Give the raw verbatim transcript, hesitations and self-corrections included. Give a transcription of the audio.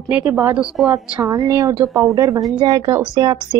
के बाद उसको आप छान लें और जो पाउडर बन जाएगा उसे आप।